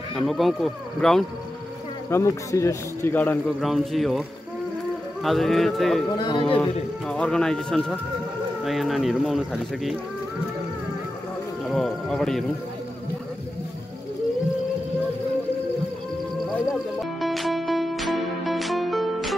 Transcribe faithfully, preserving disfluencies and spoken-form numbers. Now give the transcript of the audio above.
हाम्रो गाउँको ग्राउन्ड, प्रमुख सिरियस टी गार्डनको ग्राउन्ड चाहिँ हो। आज यहाँ चाहिँ अर्गनाइजेसन छ र यहाँ नानीहरू पनि आउन थालिसके। अब अगाडि हेरौँ।